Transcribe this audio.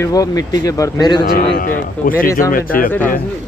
वो मिट्टी के बर्तन मेरे तो फिर भी मेरे कुछ चीज़ों में अच्छी आती है।